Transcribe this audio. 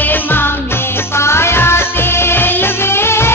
मामे पाया तेल वे।